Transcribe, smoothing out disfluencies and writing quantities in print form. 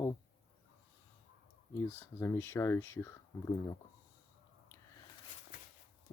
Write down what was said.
Із заміщаючих бруньок.